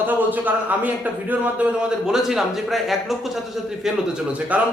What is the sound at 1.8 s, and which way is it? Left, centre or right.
A man's voice, centre.